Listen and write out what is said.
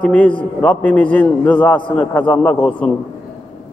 Rabbimizin rızasını kazanmak olsun.